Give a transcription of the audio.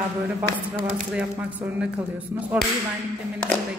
Böyle bastıra bastıra yapmak zorunda kalıyorsunuz. Orayı verniklemenize de